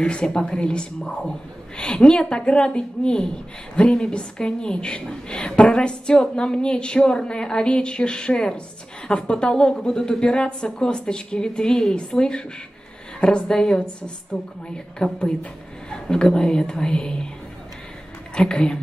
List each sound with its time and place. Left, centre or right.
0.0 s a woman's voice: left
13.5 s a woman's voice: centre
18.3 s a woman's voice: left